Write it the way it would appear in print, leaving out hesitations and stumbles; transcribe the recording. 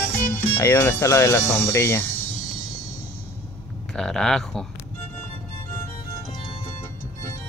Ahí donde está la de la sombrilla. Carajo.